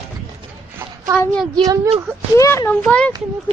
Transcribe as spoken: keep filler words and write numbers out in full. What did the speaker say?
Ah mio Dio, mio, io non voglio che mio